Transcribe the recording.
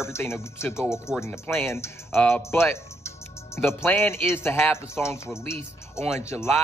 Everything to go according to plan. But the plan is to have the songs released on July